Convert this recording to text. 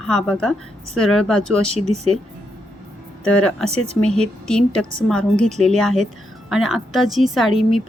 हा बघा, सरळ बाजू अशी दिसेल. तर असेच मी हे 3 टक्स मारून घेतलेले आहेत. आणि आत्ता जी साडी मी